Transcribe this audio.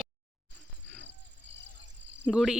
Good.